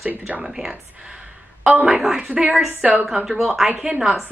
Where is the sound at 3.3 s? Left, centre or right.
Centre.